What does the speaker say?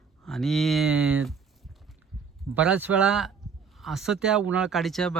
आणि बऱ्याच वेळा असं त्या उन्हाळकाडीच्या.